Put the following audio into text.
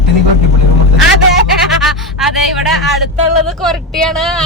അതെ അതെ, ഇവിടെ അടുത്തുള്ളത് കൊരട്ടിയാണ്.